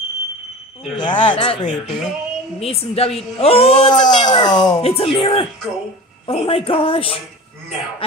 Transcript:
That's creepy. Need some W. Oh, it's a mirror! It's a mirror! Go. Oh my gosh. Now.